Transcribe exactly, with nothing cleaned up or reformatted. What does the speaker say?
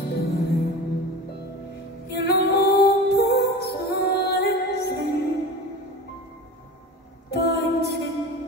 Ja mä lupaan sulle sen. Paitsi.